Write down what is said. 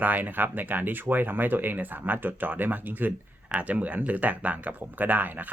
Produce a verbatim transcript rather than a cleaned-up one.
ไรนะครับในการที่ช่วยทำให้ตัวเองเนี่ยสามารถจดจ่อได้มากยิ่งขึ้น อาจจะเหมือนหรือแตกต่างกับผมก็ได้นะครับ